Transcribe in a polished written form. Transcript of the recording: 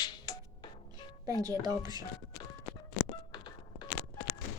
Będzie dobrze.